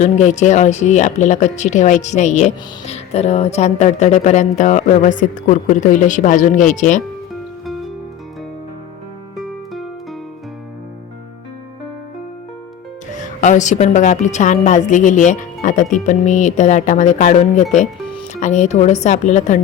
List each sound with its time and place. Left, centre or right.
0.0 s speech: left
9.4 s music: centre
13.1 s speech: left